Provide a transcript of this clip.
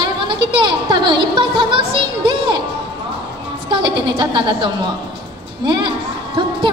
買い物来て多分いっぱい楽しんで疲れて寝ちゃったんだと思うね。とって